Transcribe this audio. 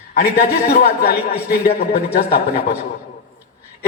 आणि त्याची सुरुवात झाली ईस्ट इंडिया कंपनीच्या स्थापनेपासून.